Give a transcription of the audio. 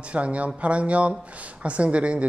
7학년, 8학년 학생들이 이제